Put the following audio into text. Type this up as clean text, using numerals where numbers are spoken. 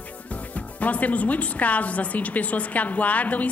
Nós temos muitos casos assim de pessoas que aguardam em